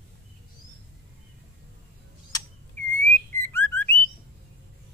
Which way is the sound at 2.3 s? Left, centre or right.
Centre.